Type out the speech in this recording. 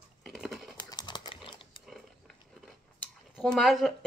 Fromage.